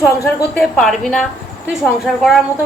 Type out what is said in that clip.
সংসার করতে পারবি না, তুই সংসার করার মতো।